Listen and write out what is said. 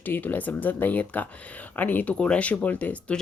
तुला समजत नाही आहेत का? आणि तू कोणाशी बोलतेस? तुझ्या